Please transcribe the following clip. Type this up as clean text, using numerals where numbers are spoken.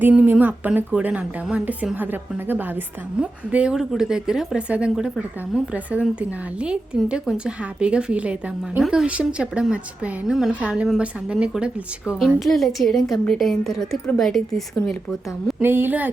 దీన్ని మేము అప్పన్న కూడా అంటాము, అంటే సింహాద్రప్పన్నగా భావిస్తాము. దేవుడి గుడి దగ్గర ప్రసాదం కూడా పెడతాము. ప్రసాదం తినాలి, తింటే కొంచెం హ్యాపీగా ఫీల్ అవుతాం మనం. ఇంకో విషయం చెప్పడం మర్చిపోయాను, మన ఫ్యామిలీ మెంబర్స్ అందరినీ కూడా పిలుచుకోవాలి. ఇంట్లో ఇలా చేయడం కంప్లీట్ అయిన తర్వాత ఇప్పుడు బయటకు తీసుకుని వెళ్ళిపోతాము. నెయ్యిలో.